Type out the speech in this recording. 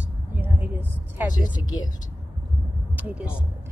You know, he just had this It's just a gift. He just